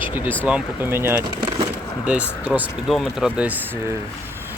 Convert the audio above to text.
Десь лампу поміняти, десь трос спідометра, десь.